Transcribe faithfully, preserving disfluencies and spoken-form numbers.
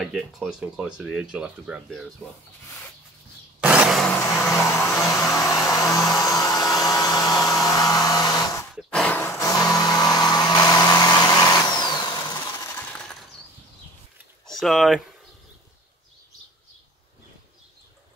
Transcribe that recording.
I get closer and closer to the edge, you'll have to grab there as well. So.